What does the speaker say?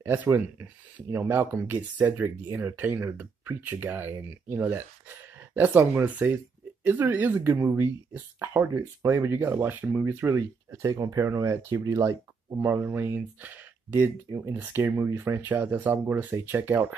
That's when, you know, Malcolm gets Cedric the Entertainer, the preacher guy, and, you know, that's all I'm going to say. It is a good movie. It's hard to explain, but you got to watch the movie. It's really a take on Paranormal Activity, like what Marlon Wayans did in the Scary Movie franchise. That's all I'm going to say. Check out.